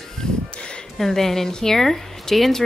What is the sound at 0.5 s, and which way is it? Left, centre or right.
Speech, left.